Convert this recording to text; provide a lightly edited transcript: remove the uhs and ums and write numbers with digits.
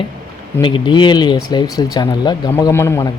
இன்றைக்கி TLS life style சேனலில் கமகமன்னு.